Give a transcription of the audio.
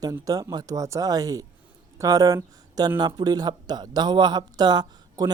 अत्यंत महत्त्वाचा आहे, कारण त्यांना पुढील हप्ता, 10वा हप्ता. कोण्या